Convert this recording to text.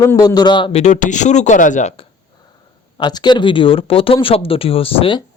চলুন বন্ধুরা, ভিডিওটি শুরু করা যাক। আজকের ভিডিওর প্রথম শব্দটি হচ্ছে।